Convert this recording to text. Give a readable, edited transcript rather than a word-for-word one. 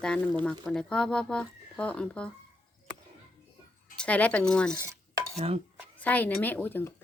ตาลน่ะบ่มักปานใดพอพอพอพออังพอ ใส่แล้วแป้งนัวน่ะ ยัง ใส่นะแม่โอ้จัง